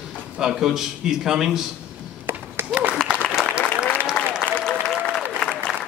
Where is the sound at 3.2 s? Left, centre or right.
Centre.